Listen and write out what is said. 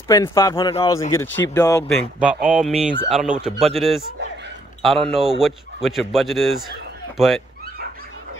Spend $500 and get a cheap dog, then by all means, I don't know what your budget is. I don't know what your budget is, but